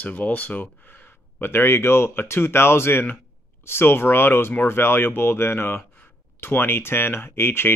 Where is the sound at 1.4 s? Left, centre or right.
Left.